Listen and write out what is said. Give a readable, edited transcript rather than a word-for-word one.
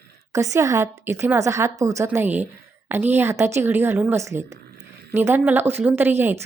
कसे आहात? इथे माझा हात पोहोचत नाहीये आणि हे हाताची घडी घालून बसलेत. निदान मला उचलून तरी घ्यायचं.